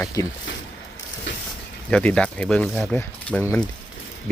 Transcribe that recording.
กิน เดี๋ยวติดักให้เบิ่งนะครับเด้อเบิ่งมัน